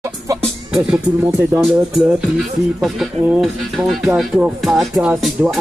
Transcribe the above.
Presque tout le monde est dans le club ici parce qu'on se accord fracasse, il doit.